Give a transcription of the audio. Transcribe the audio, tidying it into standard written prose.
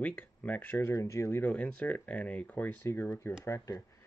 Week, Max Scherzer and Giolito insert, and a Corey Seager rookie refractor.